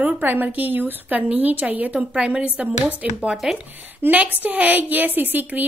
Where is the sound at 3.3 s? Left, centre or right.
Centre.